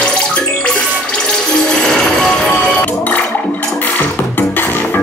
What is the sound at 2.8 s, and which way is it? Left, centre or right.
Music, left.